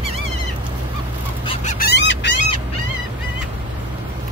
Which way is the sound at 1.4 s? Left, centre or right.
Left.